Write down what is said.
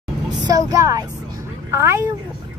So guys, I